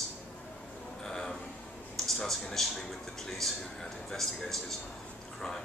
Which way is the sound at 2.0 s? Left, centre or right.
Centre.